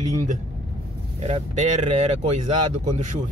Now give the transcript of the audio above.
Linda. Era terra, era coisado quando chovia.